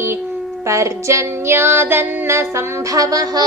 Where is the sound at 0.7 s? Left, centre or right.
Right.